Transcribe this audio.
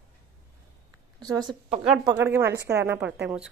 सुबह से पकड़ पकड़ के मालिश कराना पड़ता है मुझको।